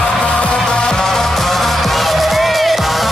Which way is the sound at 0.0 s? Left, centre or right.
Left.